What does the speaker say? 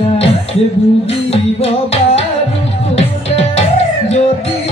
বুজিব পাৰো কোনে যদি।